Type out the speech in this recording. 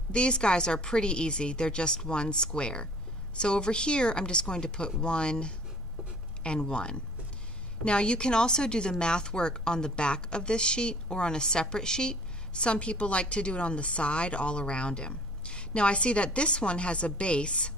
These guys are pretty easy. They're just one square. So over here, I'm just going to put 1 and 1. Now you can also do the math work on the back of this sheet or on a separate sheet. Some people like to do it on the side all around him. Now I see that this one has a base.